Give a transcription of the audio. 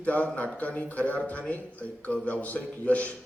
त्या नाटकाने खऱ्या अर्थाने एक व्यावसायिक यश.